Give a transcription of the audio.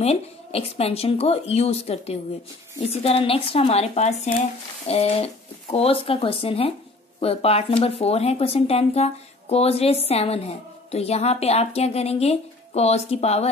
Expansion को use करते हुए। इसी तरह नेक्स्ट हमारे पास है कोस का क्वेश्चन है, पार्ट नंबर 4 है क्वेश्चन 10 का, कोस रेज 7 है, तो यहाँ पे आप क्या करेंगे, कोस की पावर।